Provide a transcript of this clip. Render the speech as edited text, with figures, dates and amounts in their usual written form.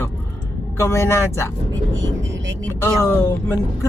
ก็ไม่น่าจะ เวทีคือเล็กนิด เอ เดียว อ มันคือ